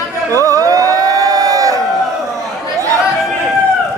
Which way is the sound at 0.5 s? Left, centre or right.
Right.